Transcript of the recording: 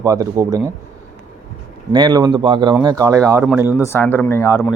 பார்த்துட்டு கூப்பிடுங்க. நேரில் வந்து பார்க்குறவங்க காலையில் 6 மணிலேருந்து சாயந்தரம் நீங்கள் 6 மணி.